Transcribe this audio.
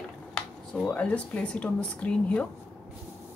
So I'll just place it on the screen here.